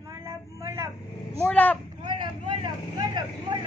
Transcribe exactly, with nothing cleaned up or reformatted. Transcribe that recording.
More love, more love. More love. More love, more love, more love, more love.